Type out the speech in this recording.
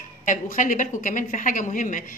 وخلي بالكم كمان في حاجة مهمة.